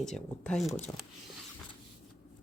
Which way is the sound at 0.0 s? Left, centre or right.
Centre.